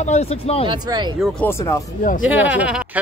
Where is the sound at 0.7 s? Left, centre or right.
Centre.